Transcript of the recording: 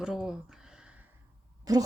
Про.